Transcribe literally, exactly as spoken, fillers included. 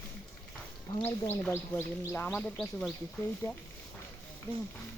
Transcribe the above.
ভাঙাড়ির দোকানে বালতি পাওয়া যাবে, নাহলে আমাদের কাছে বালতি সেইটা দেখুন।